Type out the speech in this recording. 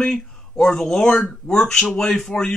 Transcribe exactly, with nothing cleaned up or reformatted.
Or the Lord works a way for you.